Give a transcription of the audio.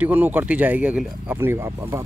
को नो करती जाएगी अगले अपनी।